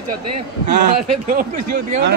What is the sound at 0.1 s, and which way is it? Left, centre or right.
A man's voice, right.